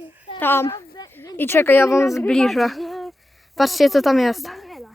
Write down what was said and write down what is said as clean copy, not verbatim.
Tam. I czekaj, ja wam zbliżę. Patrzcie, co tam jest.